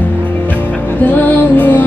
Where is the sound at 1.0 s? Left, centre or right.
Left.